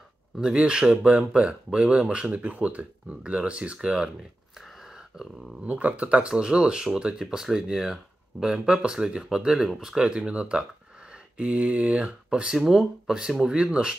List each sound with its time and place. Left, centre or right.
0.4 s speech: centre
4.6 s a sound: centre
5.6 s speech: right; by 13.9 s centre